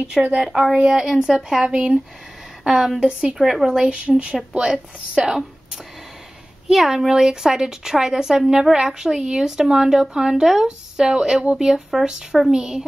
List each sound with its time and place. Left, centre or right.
0.4 s a woman's voice: centre
3.3 s a woman's voice: centre
3.9 s a woman's voice: right
6.7 s a woman's voice: centre